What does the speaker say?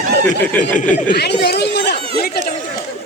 ആരും വെറും വേണ്ട. വീട്ടിൽ.